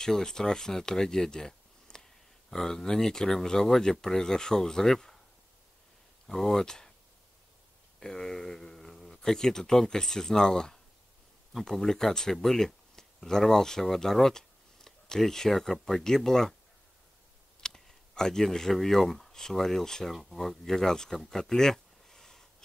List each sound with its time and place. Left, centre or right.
0.0 s speech: centre
6.2 s speech: centre
8.0 s speech: centre
17.6 s speech: centre
21.2 s a sound: centre